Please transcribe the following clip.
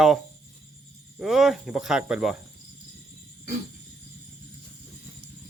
เอ้ยบ่คักเป็นบ่